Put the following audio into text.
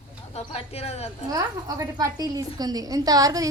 ఇంగో ఒకటి పట్టీలు తీసుకుంది ఇంతవరకు.